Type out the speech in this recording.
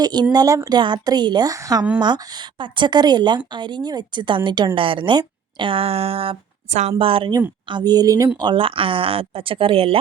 ഇന്നലെ രാത്രിയിൽ അമ്മ പച്ചക്കറിയെല്ലാം അരിഞ്ഞു വെച്ച് തന്നിട്ടുണ്ടായിരുന്നേ. സാമ്പാറിനും അവിയലിനും ഉള്ള പച്ചക്കറിയെല്ലാം.